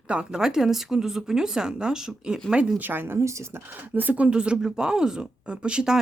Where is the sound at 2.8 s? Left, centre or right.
Right.